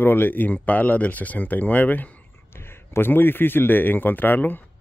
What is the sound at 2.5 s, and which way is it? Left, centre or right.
A man's voice, left.